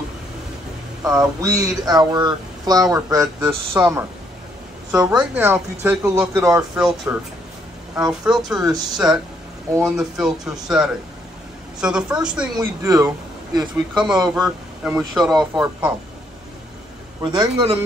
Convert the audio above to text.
Weed our flower bed this summer. So right now, if you take a look at our filter, our filter is set on the filter setting. So the first thing we do is we come over and we shut off our pump. We're then going to